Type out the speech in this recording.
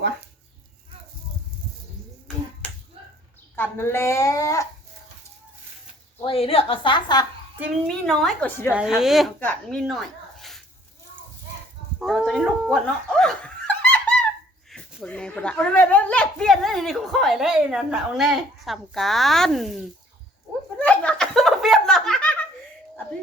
ວະ ກັນນັ້ນແຫຼະ. ໂອ້ຍ ເລືອກເອົາຊະຊະ. ທີ່ມັນມີນ້ອຍກໍຊິເລືອກ ໂອກາດມີໜ້ອຍ. ແຕ່ວ່າຕົວນີ້ລຸກກວ່າເນາະ. ໂອ້ ເບິ່ງແນ່ພຸ້ນລະ. ບໍ່ໄດ້ແມ່ນແລກປ່ຽນເລີຍນີ້ ຂອງຂ້ອຍໄດ້ນັ້ນນະ ເອົາແນ່. ສ່ຳກັນ. ອຸ້ຍ ບໍ່ໄດ້ນະ ບໍ່ປ່ຽນນະ. ອັນນີ້